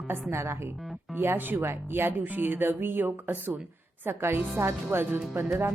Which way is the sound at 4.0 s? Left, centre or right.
Right.